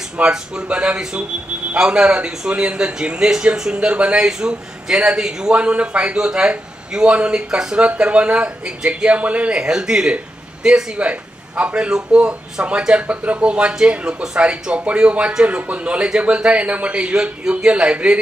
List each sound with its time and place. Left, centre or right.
0.2 s a man's voice: centre